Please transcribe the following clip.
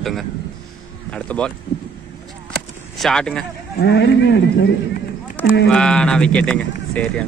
அடுத்த பால் ஷாட்டுங்க. வேணா விக்கெட்டுங்க. சரியான.